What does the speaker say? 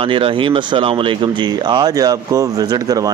रहीम। अस्सलाम वालेकुम जी। आज आपको विज़िट करवाने।